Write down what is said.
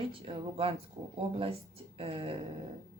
Луганську область.